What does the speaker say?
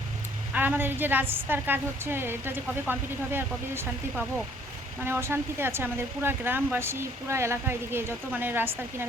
আর আমাদের যে রাস্তার কাজ হচ্ছে, এটা যে কবে কমপ্লিট হবে আর কবে যে শান্তি পাবো, মানে অশান্তিতে আছে আমাদের পুরা গ্রামবাসী, পুরা এলাকা। এদিকে যত মানে রাস্তার কিনারে।